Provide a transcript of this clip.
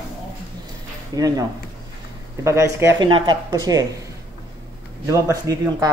Tingnan nyo. Diba guys, kaya kinakat ko siya eh. Lumabas dito yung